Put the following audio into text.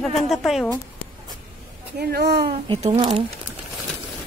Maganda pa eh, oh. Yan oh. Ito nga, oh.